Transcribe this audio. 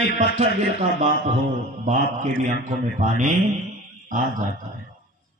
पत्थर दिल का बाप हो, बाप के भी आंखों में पानी आ जाता है।